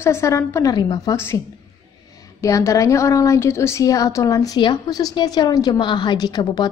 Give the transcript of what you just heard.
Sasaran penerima vaksin. Di antaranya orang lanjut usia atau lansia, khususnya calon jemaah haji Kabupaten.